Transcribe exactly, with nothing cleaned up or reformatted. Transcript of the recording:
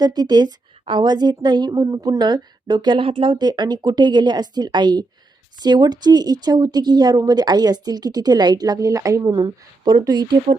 तर तिथेच आवाज येत नाही म्हणून पुन्हा डोक्याला हात लावते आणि कुठे गेले असतील आई. शेवटची इच्छा होती की ह्या रूममध्ये आई असतील, की तिथे लाईट लागलेला आहे म्हणून, परंतु इथे पण.